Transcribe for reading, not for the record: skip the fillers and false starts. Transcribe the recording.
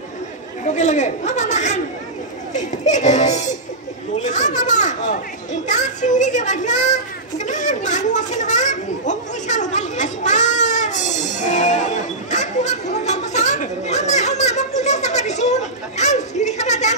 তোকে লাগে। অ বাবা, আন। অ বাবা, এটা চিংৰি যে বাহিৰা কিমান মানুহ আছে নহয়, অ পইচা ল'বা লাজ পায়। আৰু তোমাৰ ঘৰত যাওঁ পাছত, অ মা, অ মা, মোক 50 টকা দিচোন, আৰু চিংৰি খাবা।